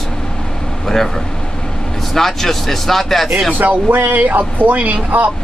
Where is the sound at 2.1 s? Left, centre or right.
Centre.